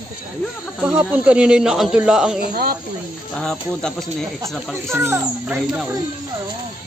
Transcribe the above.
Kahapon kanina na andulaang eh. Kahapon, tapos may extra pang isang buhay na oh.